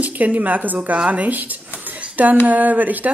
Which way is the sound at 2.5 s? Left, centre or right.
Right.